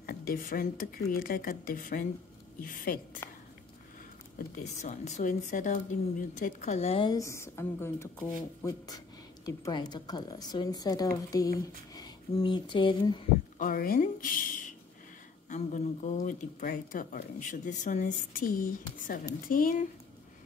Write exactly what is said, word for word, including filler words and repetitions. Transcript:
A different, to create like a different effect with this one. So instead of the muted colors, I'm going to go with the brighter color. So instead of the muted orange, I'm going to go with the brighter orange. So this one is T seventeen.